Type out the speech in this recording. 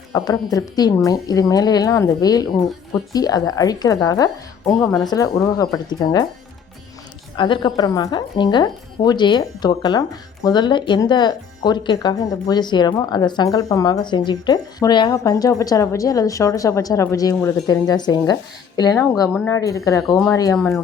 அப்புறம் திருப்தியின்மை, இது மேலேயெல்லாம் அந்த வேல் குத்தி அதை அழிக்கிறதாக உங்கள் மனசில் உருவகப்படுத்திக்கோங்க. அதற்கப்புறமாக நீங்கள் பூஜையை துவக்கலாம். முதல்ல எந்த கோரிக்கைக்காக இந்த பூஜை செய்கிறோமோ அதை சங்கல்பமாக செஞ்சுக்கிட்டு முறையாக பஞ்ச உபச்சார பூஜை அல்லது ஷோடசோபச்சார பூஜை உங்களுக்கு தெரிஞ்சால் செய்யுங்க. இல்லைன்னா உங்கள் முன்னாடி இருக்கிற கௌமாரி அம்மன்.